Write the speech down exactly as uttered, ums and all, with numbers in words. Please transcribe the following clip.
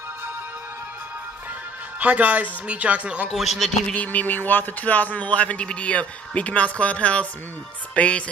Hi guys, it's me, Jackson, Uncle Wish, the D V D Mimi Watt, the two thousand eleven D V D of Mickey Mouse Clubhouse, Space.